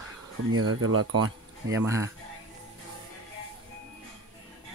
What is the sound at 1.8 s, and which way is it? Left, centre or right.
Speech, centre.